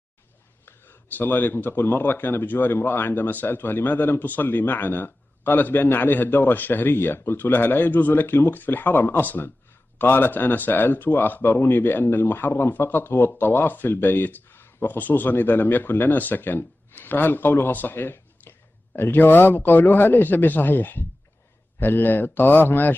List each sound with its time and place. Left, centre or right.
0.7 s speech: left